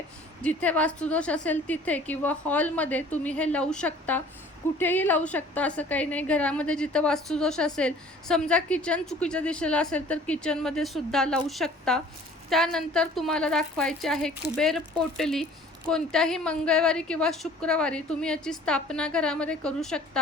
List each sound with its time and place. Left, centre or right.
0.4 s a woman's voice: centre